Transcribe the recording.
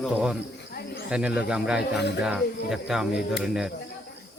তখন তাইনের লগে আমরা আইতাম, এটা দেখতাম এই ধরনের।